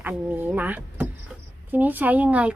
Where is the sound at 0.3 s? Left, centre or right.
Right.